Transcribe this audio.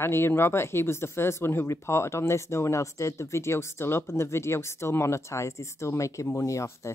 And Ian Roberts, he was the first one who reported on this. No one else did. The video's still up and the video's still monetized. He's still making money off this.